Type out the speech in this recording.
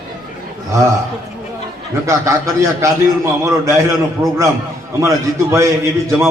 હા, નકા કાંકરિયા કાર્નિવલમાં અમારો ડાયરાનો પ્રોગ્રામ અમારા જીતુભાઈએ એવી જમા.